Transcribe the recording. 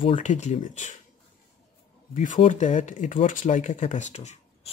Voltage limit. Before that, it works like a capacitor.